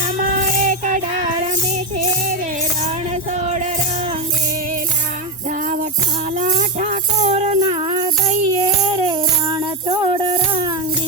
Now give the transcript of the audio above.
એક ડાળ મીઠી રે રણ છોડ રંગીલા. જાવ ઠાલા ઠાકોર ના દઈએ રે રણ છોડ.